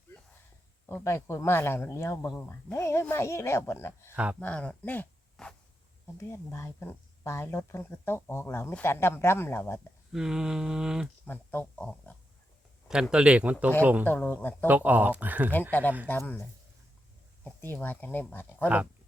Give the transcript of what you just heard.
โอ้ยไปคุยมาแล้วเลี้ยวเบิ่งมาแน่เฮ้ยมาอีกแล้วบ่นนะ ครับ มาแล้วแน่ทะเบียนบายเพิ่นปลายรถเพิ่นคือตกออกแล้วมีแต่ดำๆแล้วว่า อืม มันตกออกแล้ว แผ่นตัวเลขมันตกลง แผ่นตัวเลขน่ะ ตกออก เห็นแต่ดำๆน่ะเห็นตีว่าจังได้บาดนี้ ครับ